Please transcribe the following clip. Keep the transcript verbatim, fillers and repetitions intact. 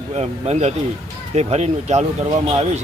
બંધ હતી તે ફરી ચાલુ કરવામાં આવી છે.